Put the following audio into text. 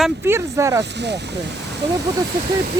Там пірс зараз мокрий. Коли буде сухий.